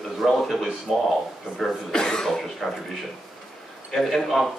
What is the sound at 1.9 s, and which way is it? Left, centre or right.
Speech, centre.